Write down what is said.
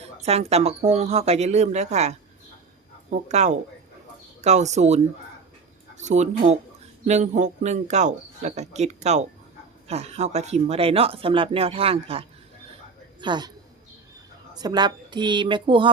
สั่งตำบักหุ่งเฮาก็อย่าลืมเด้อค่ะ 69 90 06 16 19 แล้วก็79ค่ะเฮาก็ถิ่มบ่ได้เนาะสำหรับแนวทางค่ะ ค่ะ สำหรับที่แม่ครูเฮา